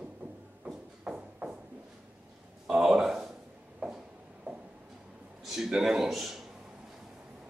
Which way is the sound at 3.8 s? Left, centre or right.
Centre.